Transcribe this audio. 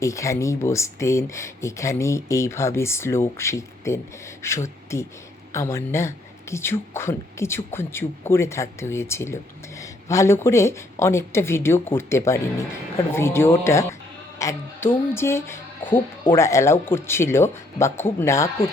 এখানেই বসতেন, এখানেই এইভাবে শ্লোক শিখতেন। সত্যি আমার না কিছুক্ষণ কিছুক্ষণ চুপ করে থাকতে হয়েছিল। ভালো করে অনেকটা ভিডিও করতে পারিনি, কারণ ভিডিওটা একদম যে খুব ওরা অ্যালাউ করছিল বা খুব না।